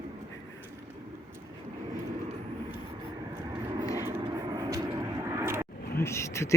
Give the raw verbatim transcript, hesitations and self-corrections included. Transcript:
Ось тут.